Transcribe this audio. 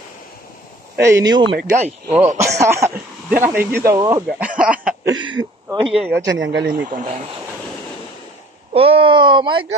Hey, ni ume guy. Oh. Tena anaingiza uoga. Oh yeah, acha niangalie niko ndani. Oh my God.